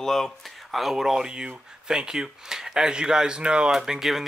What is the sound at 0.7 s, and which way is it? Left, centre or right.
Speech, centre.